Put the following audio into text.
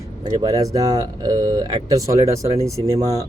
म्हणजे बऱ्याचदा actor solid असतात आणि सिनेमा.